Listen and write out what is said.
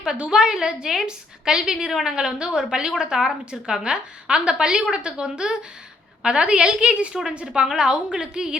இப்போ துபாயில் ஜேம்ஸ் கல்வி நிறுவனங்கள் வந்து ஒரு பள்ளிக்கூடத்தை ஆரம்பிச்சிருக்காங்க. அந்த பள்ளிக்கூடத்துக்கு வந்து அதாவது எல்கேஜி ஸ்டூடெண்ட்ஸ் இருப்பாங்கள்ல, அவங்களுக்கு.